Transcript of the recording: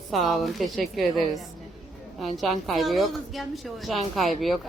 Sağ olun, teşekkür ederiz. Yani can kaybı yok. Sağlığınız gelmiş o. Can kaybı yok.